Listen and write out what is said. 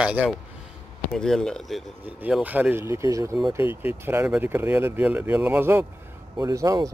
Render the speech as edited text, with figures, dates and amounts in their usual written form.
وديال الخليج اللي كيجيو تما كيتفرعنوا بهذيك الريالات ديال المازوت و l'essence.